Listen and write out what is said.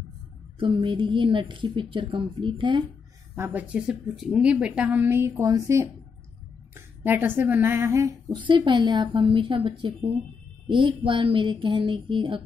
तो मेरी ये नट की पिक्चर कंप्लीट है। आप बच्चे से पूछेंगे बेटा हमने ये कौन से लेटर से बनाया है। उससे पहले आप हमेशा बच्चे को एक बार मेरे कहने की।